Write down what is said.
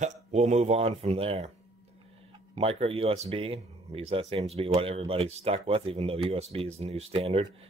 We'll move on from there. Micro USB, because that seems to be what everybody's stuck with, even though USB is the new standard.